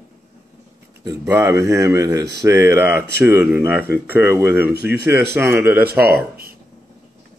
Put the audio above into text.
As Bobby Hemmitt has said, our children, I concur with him. So you see that sign there? That's Horace.